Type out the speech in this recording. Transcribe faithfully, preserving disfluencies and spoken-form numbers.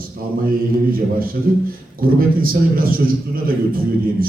Almanya'ya gelince başladım. Gurbet insanı biraz çocukluğuna da götürüyor diye düşünüyorum.